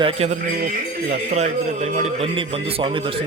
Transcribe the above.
ಯಾಕೆಂದರೆ ನೀವು ಇಲ್ಲಿ ಹತ್ರ ಇದ್ದರೆ ದಯಮಾಡಿ ಬನ್ನಿ, ಬಂದು ಸ್ವಾಮಿ ದರ್ಶನ.